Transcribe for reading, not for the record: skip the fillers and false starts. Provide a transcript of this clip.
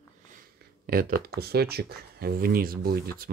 Этот кусочек вниз будет.